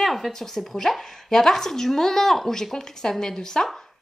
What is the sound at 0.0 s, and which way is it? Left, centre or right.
Speech, centre.